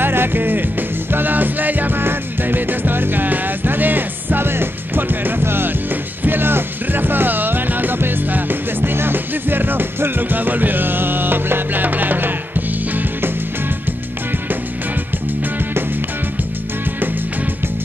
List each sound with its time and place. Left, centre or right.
0.0 s music: right